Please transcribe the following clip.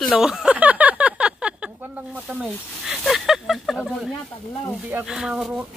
Kung pandang matamis. Yung strawberry niya, tatlo. Hindi ako marunong.